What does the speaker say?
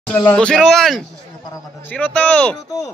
201. 02.